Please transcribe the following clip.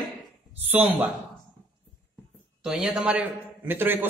સોમવાર. તો અહીંયા તમારે મિત્રો એક